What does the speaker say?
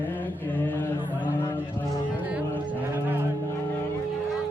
Seke sabbabuddhānaṃ